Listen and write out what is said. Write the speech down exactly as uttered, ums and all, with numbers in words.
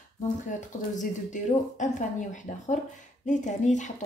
Donc تقدروا تزيدوا ديروا un panier واحد آخر اللي تاني تحطوا.